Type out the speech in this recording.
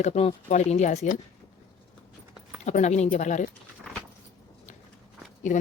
அதுக்கப்புறம் பாலிட்டி, இந்திய அரசியல், அப்புறம் நவீன இந்திய வரலாறு. இது.